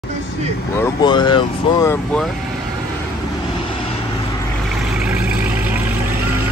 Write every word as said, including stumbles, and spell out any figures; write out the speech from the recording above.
Boy, them boys having fun, boy.